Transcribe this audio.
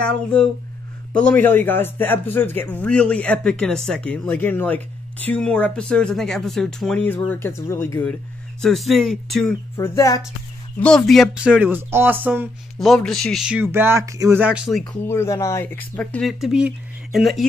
Battle, though. But let me tell you guys, the episodes get really epic in a second. Like, in, like, 2 more episodes. I think episode 20 is where it gets really good. So stay tuned for that. Love the episode. It was awesome. Love to see Shu back. It was actually cooler than I expected it to be. And the